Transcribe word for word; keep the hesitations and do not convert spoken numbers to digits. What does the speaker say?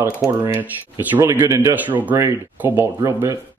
A quarter inch. It's a really good industrial grade cobalt drill bit.